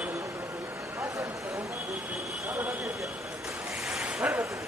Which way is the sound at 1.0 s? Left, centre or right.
Right.